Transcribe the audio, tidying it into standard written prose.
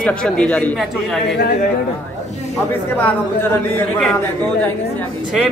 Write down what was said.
Instruction दी जा रही है। मैच हो जाएंगे। अब इसके बाद हम लीग बना देंगे। 6।